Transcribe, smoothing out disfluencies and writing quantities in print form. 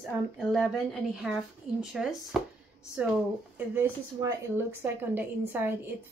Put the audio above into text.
11.5 inches. So this is what it looks like on the inside. It